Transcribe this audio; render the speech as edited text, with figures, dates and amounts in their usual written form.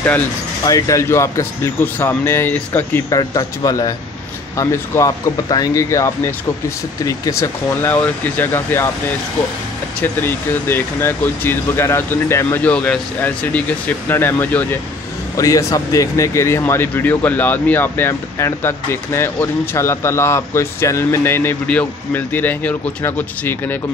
Itel जो आपके बिल्कुल सामने है, इसका कीपैड टच वाला है। हम इसको आपको बताएंगे कि आपने इसको किस तरीके से खोलना है और किस जगह से आपने इसको अच्छे तरीके से देखना है, कोई चीज़ वगैरह तो नहीं डैमेज हो गया, LCD के स्ट्रिप ना डैमेज हो जाए। और ये सब देखने के लिए हमारी वीडियो को लाजमी आपने एंड तक देखना है और इंशाअल्लाह ताला आपको इस चैनल में नई नई वीडियो मिलती रहेंगी और कुछ ना कुछ सीखने को।